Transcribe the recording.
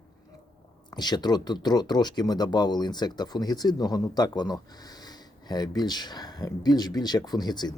Ще трошки ми додали інсектофунгіцидного, ну так воно більш як фунгіцидне.